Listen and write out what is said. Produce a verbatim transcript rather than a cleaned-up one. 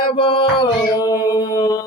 Bo.